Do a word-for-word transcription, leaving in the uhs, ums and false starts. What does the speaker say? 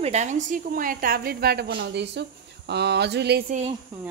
Vitamin Seiko म यहाँ ट्याब्लेटबाट बनाउँदैछु। हजुरले चाहिँ।